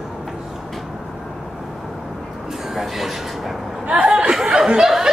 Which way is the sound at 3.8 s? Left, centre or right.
Right.